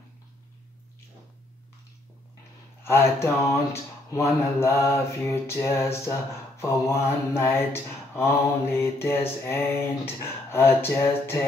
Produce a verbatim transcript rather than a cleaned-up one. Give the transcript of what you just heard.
I don't wanna love you just for one night only. This ain't a just.